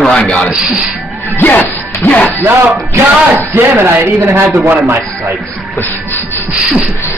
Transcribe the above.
Ryan got it. Yes! Yes! No! God damn it, I even had the one in my sights.